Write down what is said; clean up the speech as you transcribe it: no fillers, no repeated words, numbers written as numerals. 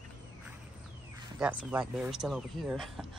I got some blackberries still over here.